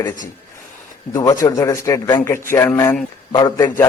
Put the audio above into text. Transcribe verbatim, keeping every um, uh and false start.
পেরেছি। দু বছর ধরে স্টেট ব্যাংকের চেয়ারম্যান, ভারতের।